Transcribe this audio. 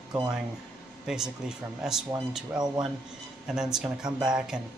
going basically from S1 to L1, and then it's going to come back and